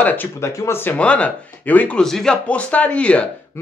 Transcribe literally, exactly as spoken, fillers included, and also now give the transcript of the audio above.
Tipo, daqui uma semana, eu inclusive apostaria.